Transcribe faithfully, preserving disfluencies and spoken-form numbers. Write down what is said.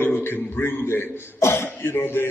We can bring the, you know, the.